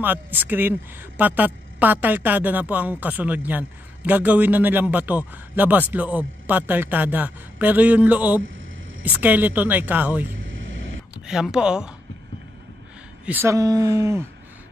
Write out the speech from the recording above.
At screen, pataltada na po ang kasunod niyan. Gagawin na nilang bato, labas loob, pataltada. Pero yung loob, skeleton ay kahoy. Ayan po oh. Isang